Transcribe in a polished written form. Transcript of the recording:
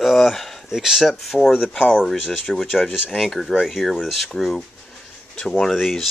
Except for the power resistor, which I've just anchored right here with a screw to one of these.